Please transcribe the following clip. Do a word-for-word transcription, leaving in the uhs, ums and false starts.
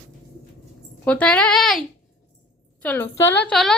কোথায় রে? এই চলো চলো চলো।